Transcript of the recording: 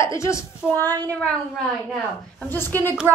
They're just flying around right now. I'm just going to grab